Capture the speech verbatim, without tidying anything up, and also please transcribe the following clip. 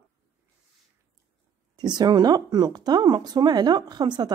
تسعون نقطة مقسومة على خمسة.